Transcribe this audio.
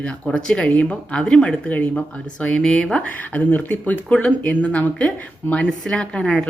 കുറച്ച് കഴിയുമ്പം അവരും അടുത്ത് കഴിയുമ്പം അവർ സ്വയമേവ അത് നിർത്തിപ്പോയിക്കൊള്ളും എന്ന് നമുക്ക് മനസ്സിലാക്കാനായിട്ടുള്ള.